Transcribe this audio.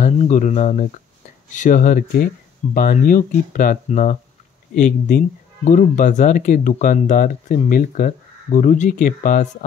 धन गुरु नानक। शहर के बानियों की प्रार्थना। एक दिन गुरु बाजार के दुकानदार से मिलकर गुरुजी के पास।